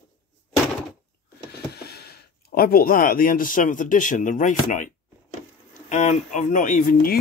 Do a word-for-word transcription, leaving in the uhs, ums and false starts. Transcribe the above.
I bought that at the end of seventh edition, the Wraithknight. And I've not even used